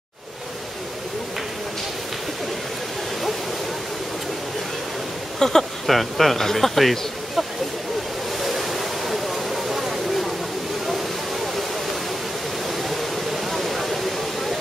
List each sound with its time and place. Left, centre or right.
5.4 s speech: centre
5.9 s speech: centre
8.4 s waves: centre
10.9 s waterfall: centre
12.6 s waterfall: centre